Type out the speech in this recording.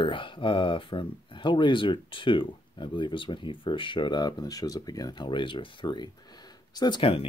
From Hellraiser 2, I believe, is when he first showed up, and then shows up again in Hellraiser 3. So that's kind of neat.